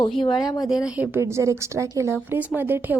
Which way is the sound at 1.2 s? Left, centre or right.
Right.